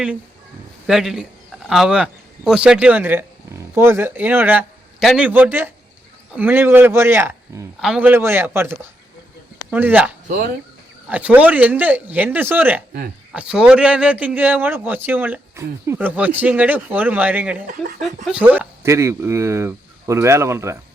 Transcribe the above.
வேட்டில் அவன் ஒரு சட்டி வந்துடு போகுது. என்னோட தண்ணி போட்டு முனிவுகளை போறியா, அவங்கள போறியா, படுத்துக்கோ. முடியுதா? சோறு. சோறு எந்த சோறு? சோறு இருந்தால் திங்க கூட பொச்சியும் இல்லை. ஒரு பொச்சியும் கிடையாது, ஒரு மாதிரியும் கிடையாது சோறு. சரி, ஒரு வேலை பண்ணுறேன்.